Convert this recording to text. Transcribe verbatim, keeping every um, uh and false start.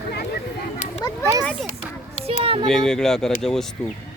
वेगवेगळ्या आकाराच्या वस्तू.